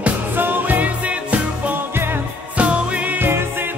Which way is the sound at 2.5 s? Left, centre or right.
Right.